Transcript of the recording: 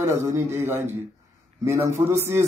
Zona into ey'kanje. Mina ngifuna usizo.